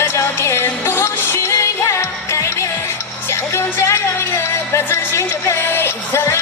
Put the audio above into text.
焦点，不需要改变，想更加耀眼，把自信加倍。